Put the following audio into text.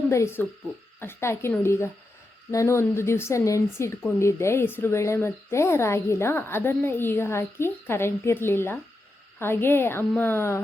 ಕೊತ್ತಂಬರಿ ಸೊಪ್ಪು ಅಷ್ಟು ಹಾಕಿ ನೋಡಿ. ಈಗ ನಾನು ಒಂದು ದಿವಸ ನೆನೆಸಿಟ್ಕೊಂಡಿದ್ದೆ ಹೆಸರುಬೇಳೆ ಮತ್ತು ರಾಗಿನ, ಅದನ್ನು ಈಗ ಹಾಕಿ. ಕರೆಂಟ್ ಇರಲಿಲ್ಲ, ಹಾಗೆ ಅಮ್ಮ.